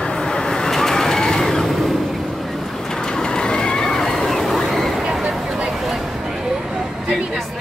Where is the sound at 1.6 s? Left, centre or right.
Centre.